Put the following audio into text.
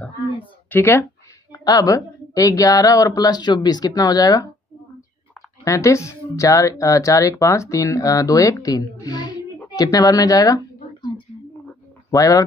ठीक है। अब 11 और प्लस 24 कितना हो जाएगा? 35, 4 4 1 5 3 2 1 3, कितने बार में जाएगा? वाई बराबर।